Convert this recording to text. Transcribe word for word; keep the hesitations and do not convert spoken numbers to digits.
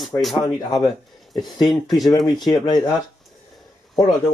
Quite handy to have a, a thin piece of emery tape like that. What I'll do,